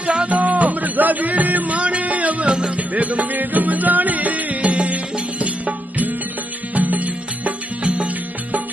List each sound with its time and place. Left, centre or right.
0.2 s music: right